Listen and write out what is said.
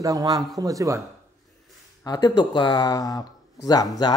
Đàng hoàng, không bao giờ bẩn. Tiếp tục giảm giá.